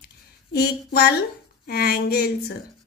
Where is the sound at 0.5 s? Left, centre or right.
Left.